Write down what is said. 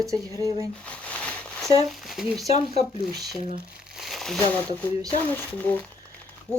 30 гривень. Це вівсянка плющена. Взяла таку вівсяночку, бо.